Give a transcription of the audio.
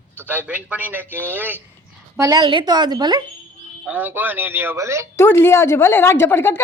તો તારી બેનપણીને કે. ભલે, હાલ લેતો આવજે ભલે. હું કોઈ નહીં લ્યો ભલે. તું જ લઈ આવજે ભલે. રાખ, ઝપટ કટ.